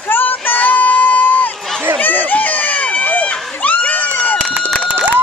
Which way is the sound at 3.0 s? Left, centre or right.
Left.